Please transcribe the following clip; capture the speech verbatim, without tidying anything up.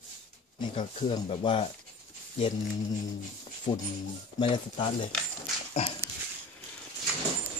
นี่ก็เครื่องแบบว่า เย็น ฝุ่นไม่ได้สตาร์ทเลย